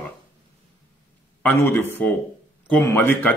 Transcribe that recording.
An y'o de fɔ ko Mali ka.